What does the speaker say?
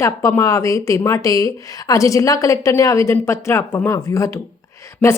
આપવામાં આવે તે માટે આજે જિલ્લા કલેક્ટરને આવેદનપત્ર આપવામાં આવ્યું હતું.